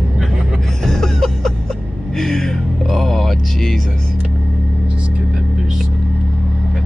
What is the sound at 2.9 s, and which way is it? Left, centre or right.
Speech, centre.